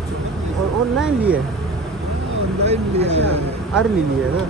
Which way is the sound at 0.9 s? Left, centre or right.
Centre.